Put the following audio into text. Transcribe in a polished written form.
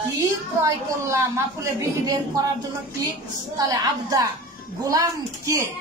কি ক্রয় করলাম, মাফুলে বিহি বের করার জন্য কি, তাহলে আবদা গোলাম কে?